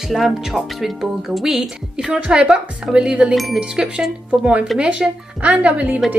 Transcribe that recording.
Lamb chops with bulgur wheat. If you want to try a box, I will leave the link in the description for more information, and I will leave a